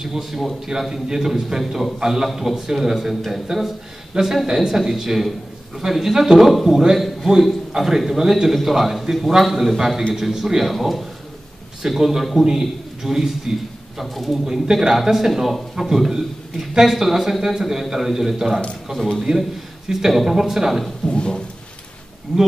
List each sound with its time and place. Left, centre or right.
0.0 s a man's voice: centre
20.8 s a man's voice: centre
22.3 s a man's voice: centre